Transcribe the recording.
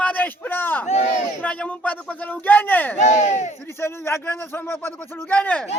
ಮಾದೇಶ್ವರ ಉತ್ತರಾಜ ಮುಂಪಾದ ಕೊಸಲು ಉಗೇನೆ, ಶ್ರೀಶೈಲ ವ್ಯಾಘ್ರೇಂದ್ರ ಸ್ವಾಮಿ ಪದ ಕೊಸಲು ಉಗೇನೆ.